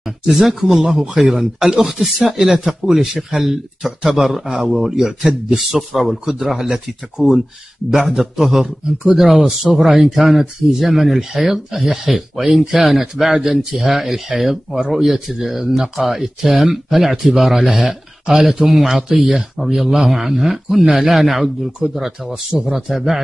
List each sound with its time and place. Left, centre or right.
0.2 s speech: centre
1.9 s a man's voice: centre